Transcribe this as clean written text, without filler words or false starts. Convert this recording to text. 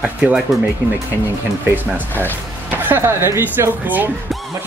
I feel like we're making the Kenyon Ken face mask pack. That'd be so cool. How much